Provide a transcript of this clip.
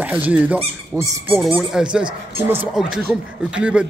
جيدة، وال sport هو الأساس. كما سبق قلت لكم الكليبات.